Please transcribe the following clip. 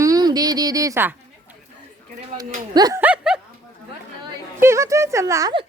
ดี ดี ดีสะ ก็ได้ว่าโง่ คิดว่าตัวเองฉลาด